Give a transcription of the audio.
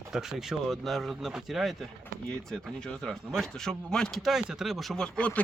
Так що якщо одне потеряєте яйце, то нічого страшного. Бачите, щоб мати китайця, треба, щоб у вас от.